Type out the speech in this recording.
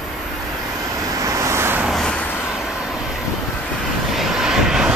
(no speech)